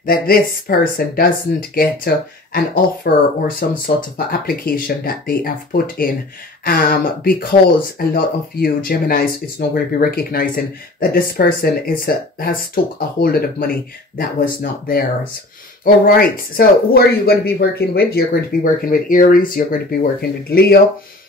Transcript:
That this person doesn't get an offer or some sort of application that they have put in, because a lot of you Geminis is not going to be recognizing that this person has took a whole lot of money that was not theirs. All right, so who are you going to be working with? You're going to be working with Aries. You're going to be working with Leo.